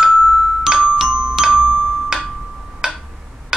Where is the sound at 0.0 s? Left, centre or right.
Centre.